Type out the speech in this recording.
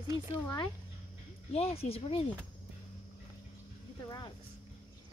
Is he still alive? Yes, he's breathing. Look at the rocks.